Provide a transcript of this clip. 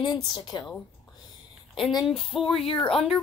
Instakill. And then for your under